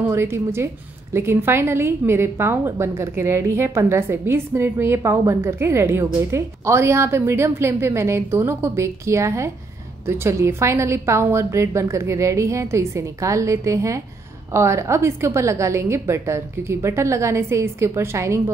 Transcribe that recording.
हो रही थी मुझे, लेकिन फाइनली मेरे पाव बन करके रेडी है। 15 से 20 मिनट में ये पाव बन करके रेडी हो गए थे। और यहाँ पे मीडियम फ्लेम पे मैंने दोनों को बेक किया है। तो चलिए फाइनली पाव और ब्रेड बन करके रेडी है, तो इसे निकाल लेते हैं। और अब इसके ऊपर लगा लेंगे बटर, क्योंकि बटर लगाने से इसके ऊपर शाइनिंग।